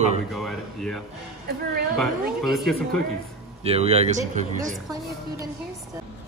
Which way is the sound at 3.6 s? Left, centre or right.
Centre.